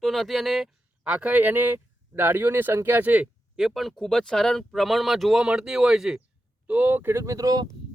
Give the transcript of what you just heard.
નથી અને આખા એની ડાળીઓની સંખ્યા છે એ પણ ખૂબ જ સારા પ્રમાણમાં જોવા મળતી હોય છે. તો ખેડૂત મિત્રો,